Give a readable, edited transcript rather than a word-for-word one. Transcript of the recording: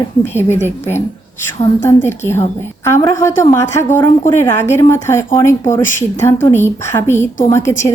ভেবে দেখবেন সন্তানদের কি হবে। আমরা হয়তো মাথা গরম করে রাগের মাথায় অনেক বড় সিদ্ধান্ত নিই, ভাবি তোমাকে ছেড়ে।